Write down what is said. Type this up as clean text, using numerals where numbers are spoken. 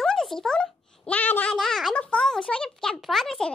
You want the Z phone? Nah. I'm a phone, so I can get progressive.